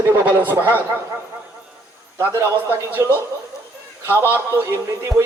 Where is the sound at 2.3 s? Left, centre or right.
Right.